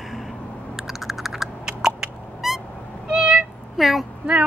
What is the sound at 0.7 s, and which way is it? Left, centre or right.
Typing, centre.